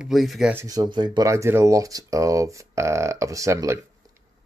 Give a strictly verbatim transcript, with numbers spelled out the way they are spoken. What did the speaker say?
Forgetting something, but I did a lot of, uh, of assembling.